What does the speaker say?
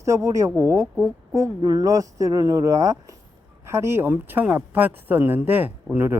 써보려고 꾹꾹 눌러 쓰느라 팔이 엄청 아팠었는데 오늘은.